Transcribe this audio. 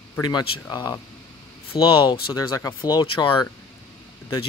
Pretty much flow. So there's like a flow chart. The